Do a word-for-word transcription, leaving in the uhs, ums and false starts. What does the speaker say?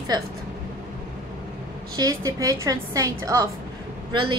Fifth. She is the patron saint of.